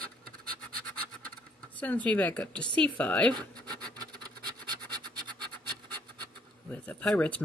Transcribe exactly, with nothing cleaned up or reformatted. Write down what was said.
Sends me back up to C five with a pirate's